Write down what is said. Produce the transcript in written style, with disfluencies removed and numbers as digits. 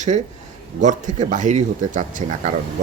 সে ঘর থেকে বাহিরই হতে চাচ্ছে না, কারণ।